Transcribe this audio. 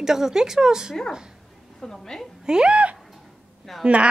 Ik dacht dat het niks was. Ja, valt nog mee. Ja? Nou.